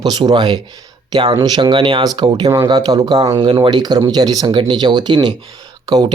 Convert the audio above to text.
सुरू आहे. त्या अनुषंगाने आज कवठेमहांकाळ तालुका अंगणवाडी कर्मचारी संघटनेच्या वतीने कवठे.